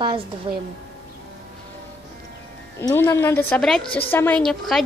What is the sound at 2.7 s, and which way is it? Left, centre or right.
A woman's voice, centre.